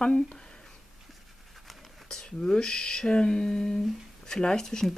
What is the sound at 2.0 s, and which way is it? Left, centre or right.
Speech, centre.